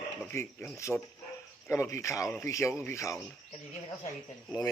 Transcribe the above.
บักพริกสด กับบักพริกขาว บักพริกเขียวกับพริกขาว ก็ดีที่เขาใส่อยู่กัน บ่แม